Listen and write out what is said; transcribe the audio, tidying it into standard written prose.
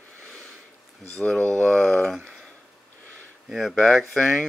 His little, yeah, back thing.